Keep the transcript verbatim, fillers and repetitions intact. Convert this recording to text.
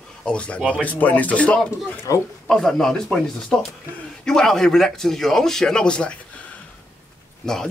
I was like, no, this boy needs to stop. Oh. I was like, no, this boy needs to stop. You were out here reacting to your own shit, and I was like, no.